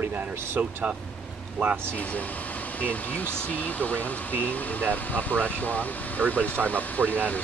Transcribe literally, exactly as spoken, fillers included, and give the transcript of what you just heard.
forty-niners so tough last season? And do you see the Rams being in that upper echelon? Everybody's talking about the forty-niners.